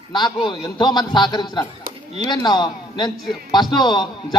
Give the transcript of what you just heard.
నాకు ఎంతో మంది సహకరించినారు. ఈవెన్ నేను ఫస్ట్.